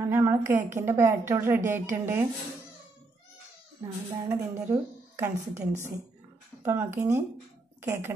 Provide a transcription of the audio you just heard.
അങ്ങനെ നമ്മൾ കേക്കിന്റെ ബാറ്റർ ഇവിടെ റെഡി ആയിട്ടുണ്ട്. അതാണ് ഇതിന്റെ ഒരു കൺസിസ്റ്റൻസി. അപ്പം നമുക്കിനി കേക്ക്.